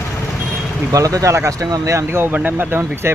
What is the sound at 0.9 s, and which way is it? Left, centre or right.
Speech, right.